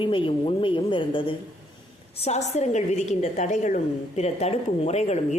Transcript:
உரிமையும் உண்மையும் இருந்தது. சாஸ்திரங்கள் விதிக்கின்ற தடைகளும் பிற தடுப்பு முறைகளும்.